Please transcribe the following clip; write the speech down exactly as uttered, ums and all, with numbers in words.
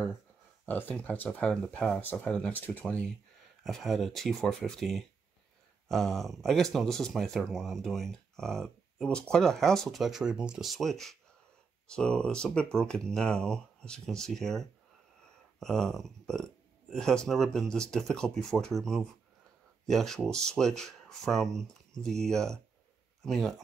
Uh, ThinkPads I've had in the past. I've had an X two twenty, I've had a T four fifty. Um, I guess no, this is my third one I'm doing. Uh, it was quite a hassle to actually remove the switch. So it's a bit broken now, as you can see here. Um, but it has never been this difficult before to remove the actual switch from the, uh, I mean,